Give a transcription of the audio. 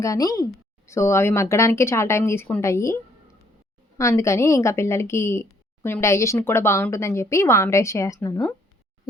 కానీ సో అవి మగ్గడానికే చాలా టైం తీసుకుంటాయి. అందుకని ఇంకా పిల్లలకి కొంచెం డైజెషన్ కూడా బాగుంటుందని చెప్పి వామ్ రైస్ చేస్తున్నాను.